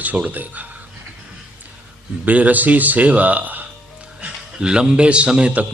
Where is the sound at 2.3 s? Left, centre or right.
Right.